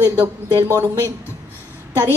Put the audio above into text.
Del monumento. Tarea.